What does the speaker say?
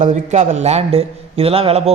விற்காத land, இதெல்லாம் விலை.